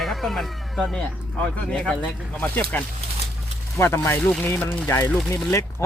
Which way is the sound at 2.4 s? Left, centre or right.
Left.